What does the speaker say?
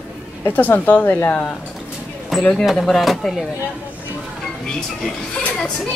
Estos son todos de la última temporada de esta Eleven.